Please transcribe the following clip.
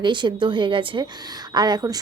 আগেই সেদ্ধ হয়ে গেছে। আর এখন।